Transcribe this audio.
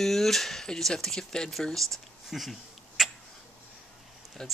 I just have to get fed first. That's